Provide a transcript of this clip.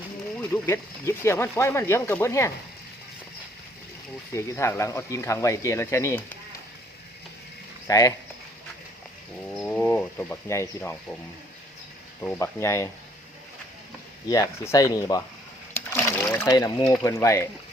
อุ้ยดูเบ็ดหยิบเสียมันปล่อยมันเดี๋ยวมันก็เบิดแห้ง โอ้เสียอยู่ทางหลังเอาตีนขังไว้เจแล้วแค่นี้ ใส่ โอ้ตัวบักใหญ่พี่น้องผม ตัวบักใหญ่ แยกสิใส่นี่บ่ โอ้ใส่น้ำมูเพิ่นไว้